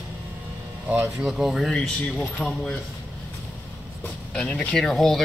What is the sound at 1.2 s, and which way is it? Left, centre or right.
Speech, centre.